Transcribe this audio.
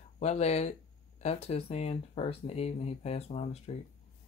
What led up to his end? First in the evening, he passed along the street.